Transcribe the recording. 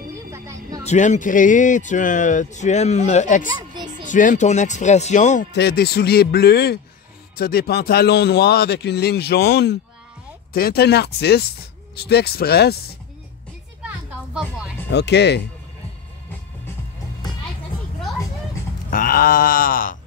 Oui, peut-être non. Tu aimes créer, tu aimes ton expression. Tu as des souliers bleus, tu as des pantalons noirs avec une ligne jaune. Tu es un artiste, tu t'expresses. Je sais pas encore, on va voir. OK. Ah, ça c'est gros, ça. Ah!